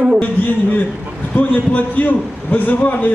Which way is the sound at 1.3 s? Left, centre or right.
Left.